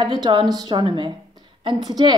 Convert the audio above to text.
Heatherdawn Astronomy, and today